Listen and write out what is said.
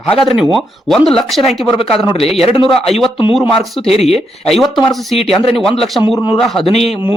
ಹಾಗಾದ್ರೆ ನೀವು 1 ಲಕ್ಷ ರ್ಯಾಂಕ್ ಬರಬೇಕಾದ್ರೆ ನೋಡ್ರಿ, 253 marks theory, 50 marks CET. ಅಂದ್ರೆ ನೀವು 1,00,313.